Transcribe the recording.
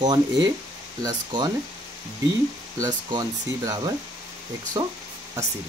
कोण ए प्लस कोण B plus कोण सी बराबर 180।